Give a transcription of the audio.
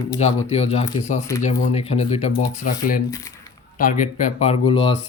যাবতীয় যা কিছু আছে, যেমন এখানে দুইটা বক্স রাখলেন, টার্গেট পেপারগুলো আছে।